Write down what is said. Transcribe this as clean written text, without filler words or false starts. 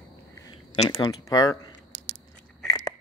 Then it comes apart.